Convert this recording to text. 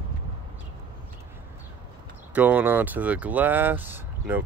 Going on to the glass, no